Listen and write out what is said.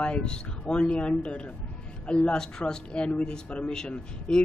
Wives only under Allah's trust and with His permission.